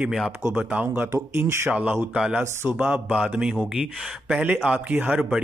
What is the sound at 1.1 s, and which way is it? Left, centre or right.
A man's voice, right.